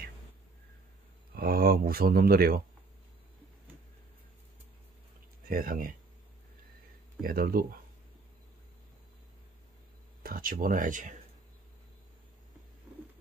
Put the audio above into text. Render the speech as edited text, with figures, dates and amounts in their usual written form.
아, 무서운 놈들이에요. 세상에. 얘들도 다 집어넣어야지.